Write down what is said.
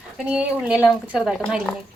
പിന്നെ ഈ ഉള്ളിയെല്ലാം നമുക്ക് ചെറുതായിട്ടൊന്ന് അരിഞ്ഞ്.